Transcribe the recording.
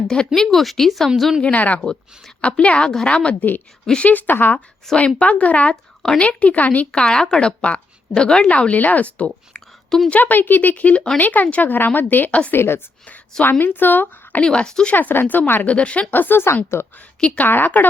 आध्यात्मिक गोष्टी समजून घेणार आहोत. आपल्या घरामध्ये विशेषतः स्वयंपाकघरात अनेक ठिकाणी काळा कडप्पा दगड लावलेला असतो. तुमच्यापैकी देखील अनेकांच्या घरामध्ये असेलच. स्वामींचं आणि वास्तुशास्त्रांचं मार्गदर्शन असं सांगतं की काळा कडप्पा.